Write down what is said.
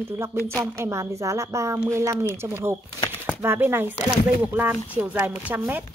Túi lọc bên trong em bán với giá là 35.000 cho một hộp. Và bên này sẽ là dây buộc lam chiều dài 100m.